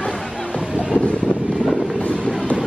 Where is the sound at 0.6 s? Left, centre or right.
Right.